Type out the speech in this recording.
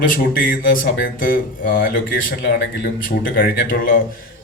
shoot ചെയ്യുന്ന സമയത്ത് ലൊക്കേഷനിലാണെങ്കിലും shoot കഴിഞ്ഞിട്ടുള്ള